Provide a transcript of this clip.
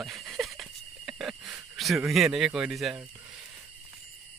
তুমি এনেকৈ কৈ দিছা আৰু।